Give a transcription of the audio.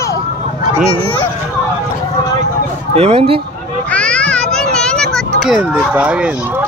ఏమైంది? బాగా అయింది.